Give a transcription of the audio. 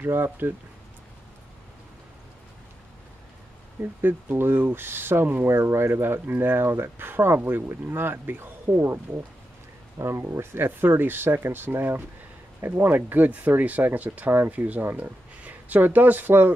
Dropped it. If it blew somewhere right about now, that probably would not be horrible. We're at 30 seconds now. I'd want a good 30 seconds of Timefuse on there. So it does float.